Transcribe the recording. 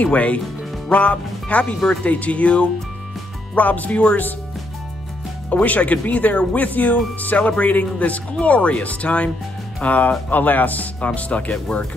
Anyway, Rob, happy birthday to you. Rob's viewers, I wish I could be there with you celebrating this glorious time. Alas, I'm stuck at work.